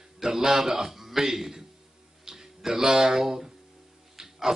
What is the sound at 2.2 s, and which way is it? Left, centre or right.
Music, centre.